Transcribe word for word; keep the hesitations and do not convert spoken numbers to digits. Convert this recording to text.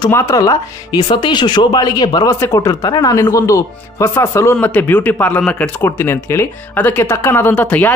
ಮಾತ್ರ ಅಲ್ಲ, ಈ ಸತೀಶ್ ಶೋಭಾಳಿಗೆ ಭರವಸೆ ಕೊಟ್ಟಿರ್ತಾನೆ, ನಾನು ನಿನಗೊಂದು ಹೊಸ ಸಲೂನ್ ಮತ್ತೆ ಬ್ಯೂಟಿ ಪಾರ್ಲರ್ನ ಕಟ್ಸ್ಕೊಡ್ತೀನಿ ಅಂತ ಹೇಳಿ. ಅದಕ್ಕೆ ತಕ್ಕನಾದಂಥ ತಯಾರಿ.